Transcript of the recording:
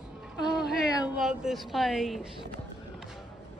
Oh, hey, I love this place.